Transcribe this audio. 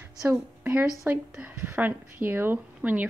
So here's like the front view when you